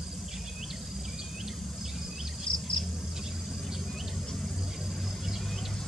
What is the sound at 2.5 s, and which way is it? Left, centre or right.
Bird, left.